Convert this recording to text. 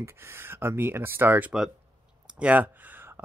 A meat and a starch, but yeah.